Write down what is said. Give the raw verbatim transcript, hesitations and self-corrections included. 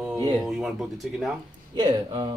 Yeah. You want to book the ticket now? Yeah. Um.